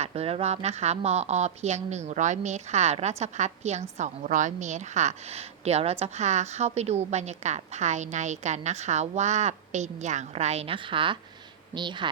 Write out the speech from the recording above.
โดยรอบๆนะคะ มอ เพียง 100 เมตรค่ะ ราชภัฏเพียง 200 เมตรค่ะ เดี๋ยวเราจะพาเข้าไปดูบรรยากาศภายในกันนะคะว่าเป็นอย่างไรนะคะ นี่ค่ะ